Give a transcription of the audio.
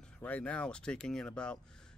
Right now it's taking in about